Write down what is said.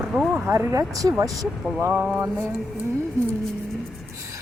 Про гарячі ваші плани. Мгм.